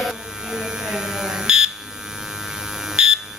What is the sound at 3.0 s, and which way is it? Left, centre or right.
Electric shaver, centre.